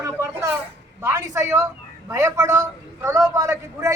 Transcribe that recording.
భర్త బానిసయో భయపడో ప్రలోభాలకి గురై.